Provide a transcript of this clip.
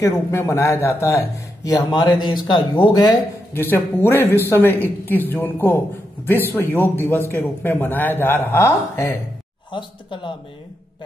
के रूप में मनाया जाता है। ये हमारे देश का योग है जिसे पूरे विश्व में 21 जून को विश्व योग दिवस के रूप में मनाया जा रहा है। हस्तकला में।